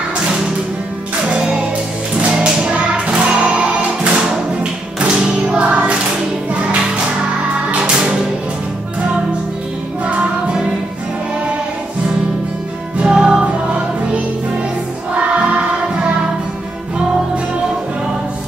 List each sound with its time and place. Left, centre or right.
1.3 s music: centre
10.0 s music: right
13.0 s music: centre
15.1 s music: right